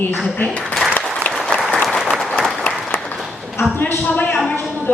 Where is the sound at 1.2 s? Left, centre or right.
Left.